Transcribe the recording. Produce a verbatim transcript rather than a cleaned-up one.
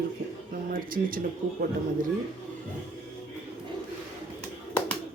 இருக்கும். இந்த மாதிரி சின்ன சின்ன பூ போட்ட மாதிரி.